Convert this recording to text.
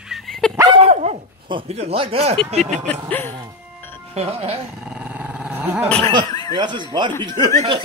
Oh, he didn't like that. That's his body doing.